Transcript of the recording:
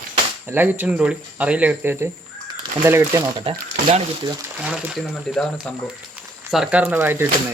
എല്ലാ കിറ്റും ഉണ്ടോളി, അറിയില്ല കൃത്യമായിട്ട്. എന്തായാലും കിട്ടിയാൽ നോക്കട്ടെ. ഇതാണ് കിട്ടിയത്, ഓണ കിട്ടിയെന്ന് വേണ്ടി. ഇതാണ് സംഭവം, സർക്കാരിന്റെ ഭാഗമായിട്ട് കിട്ടുന്നത്.